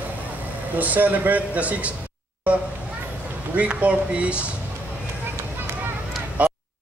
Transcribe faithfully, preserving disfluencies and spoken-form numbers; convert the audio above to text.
To celebrate the sixth Week for Peace.